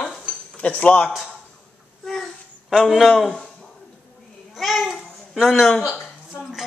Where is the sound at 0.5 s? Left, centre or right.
Left.